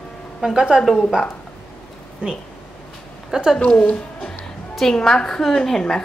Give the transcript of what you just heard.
มันก็จะดูแบบ นี่ ก็จะดู จริงมากขึ้นเห็นไหม